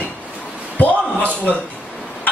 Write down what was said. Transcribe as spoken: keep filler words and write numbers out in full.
Paul was wealthy.